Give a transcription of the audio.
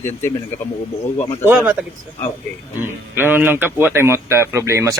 Aksidente, may nagapamuoe-buoe, wa man ta, sir? Wa man ta gid, sir. Okay. Klarohon lang, Kap, wa ta imaw it problema sa